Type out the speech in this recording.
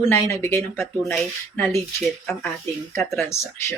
Nagbigay ng patunay na legit ang ating katransaction.